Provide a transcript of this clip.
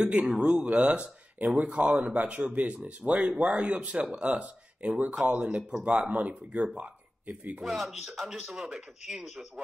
You're getting rude with us, and we're calling about your business. Why are you upset with us? And we're calling to provide money for your pocket. If you can. Well, I'm just a little bit confused with what.